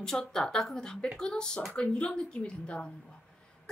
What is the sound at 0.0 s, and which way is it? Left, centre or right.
A woman's voice, centre.